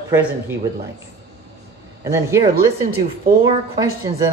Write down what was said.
Present he would like. And then here, listen to four questions and